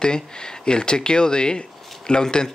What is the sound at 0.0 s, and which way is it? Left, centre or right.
Speech, centre.